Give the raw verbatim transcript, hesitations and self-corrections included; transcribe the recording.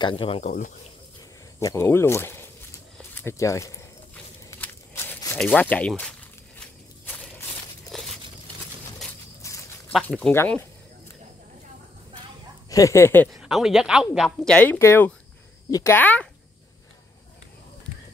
Cần cho bạn cội luôn, nhặt mũi luôn rồi. Phải chơi chạy quá chạy mà bắt được con rắn. Ông đi vớt ốc gặp chỉ kêu gì cá.